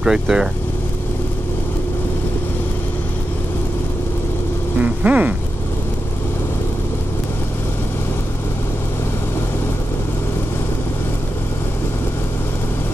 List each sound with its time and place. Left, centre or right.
0.0 s speech: centre
4.7 s vehicle: right